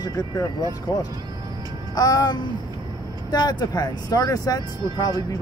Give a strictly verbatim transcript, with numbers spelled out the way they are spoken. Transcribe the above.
A good pair of gloves cost? Um, that depends. Starter sets would probably be